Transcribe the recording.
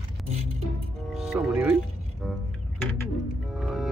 Sa mo ni oy?